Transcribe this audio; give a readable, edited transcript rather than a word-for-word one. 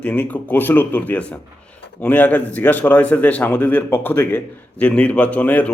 তিনি খুব কৌশল উত্তর দিয়েছেন। উনি আগে জিজ্ঞাসা করা হয়েছে যে সাংবাদিকদের পক্ষ থেকে যে নির্বাচনের।